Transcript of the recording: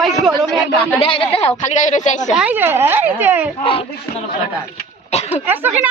গরমে। দেখা, এটা দেখাও, খালি গায়ে রয়েছে আইসা। এই যে, এই যে। এসো কিনা।